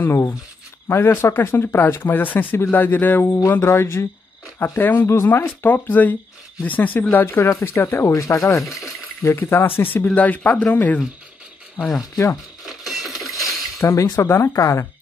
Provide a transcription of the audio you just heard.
Novo. Mas é só questão de prática, mas a sensibilidade dele é o Android até um dos mais tops aí de sensibilidade que eu já testei até hoje, tá, galera? E aqui tá na sensibilidade padrão mesmo. Aí, ó, aqui, ó. Também só dá na cara.